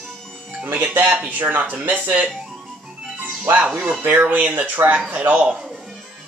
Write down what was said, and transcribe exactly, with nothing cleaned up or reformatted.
Let me get that. Be sure not to miss it. Wow, we were barely in the track at all.